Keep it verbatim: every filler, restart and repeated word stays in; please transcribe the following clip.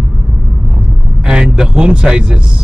And the home sizes.